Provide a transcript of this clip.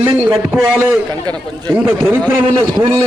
Building కట్టుకోవాలి, ఇంత చరిత్ర ఉన్న స్కూల్ని.